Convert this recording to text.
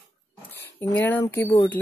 ഇങ്ങനെയാണ് നമുക്ക് ഈ ബോട്ടിൽ.